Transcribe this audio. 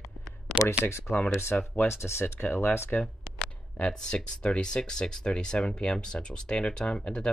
46 kilometers southwest of Sitka, Alaska, at 6:36, 6:37 p.m. Central Standard Time, at a depth